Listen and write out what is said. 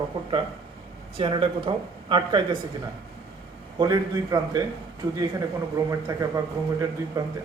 রকেটটা চ্যানেলে কোথাও আটকাইতেছে কিনা। হোলের দুই প্রান্তে যদি এখানে কোনো গ্রোমেট থাকে বা গ্রোমেটের দুই প্রান্তে।